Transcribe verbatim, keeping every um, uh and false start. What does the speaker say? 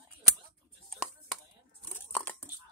And welcome to Surface Land Tours.